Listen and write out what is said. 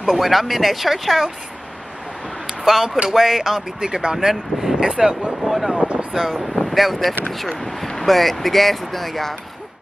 But when I'm in that church house, phone put away, I don't be thinking about nothing except what's going on. So that was definitely true. But the gas is done, y'all.